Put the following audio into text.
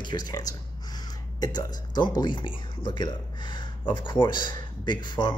Cures cancer. It does. Don't believe me? Look it up. Of course, Big Pharma.